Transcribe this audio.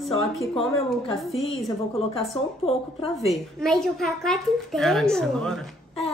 Só que como eu nunca fiz, eu vou colocar só um pouco pra ver. Mas o pacote inteiro? Era de cenoura? É.